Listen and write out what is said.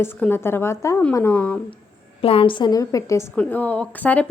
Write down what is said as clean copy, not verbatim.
వేసుకున్న తర్వాత మనం ప్లాంట్స్ అనేవి పెట్టేసుకుని ఒకసారి.